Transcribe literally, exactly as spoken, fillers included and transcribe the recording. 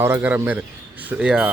হাওড়া গ্রামের ইয়া।